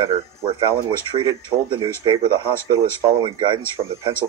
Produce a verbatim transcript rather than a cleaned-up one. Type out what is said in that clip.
Center, where Fallon was treated, told the newspaper the hospital is following guidance from the Pennsylvania.